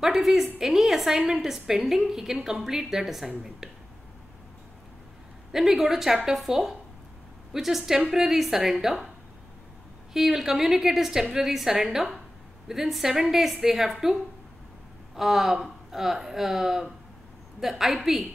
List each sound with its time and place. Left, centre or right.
0.0 s a woman's voice: centre
5.5 s a woman's voice: centre
10.1 s a woman's voice: centre
15.1 s a woman's voice: centre